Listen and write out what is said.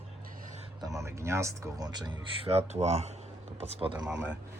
Tam mamy gniazdko, włączenie światła. Tu pod spodem mamy